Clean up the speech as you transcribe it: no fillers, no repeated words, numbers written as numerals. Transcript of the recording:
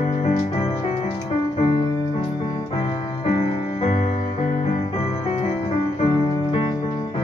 (no speech)